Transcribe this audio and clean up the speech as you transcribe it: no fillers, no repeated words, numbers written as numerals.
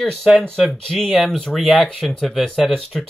Your sense of GM's reaction to this at a strategic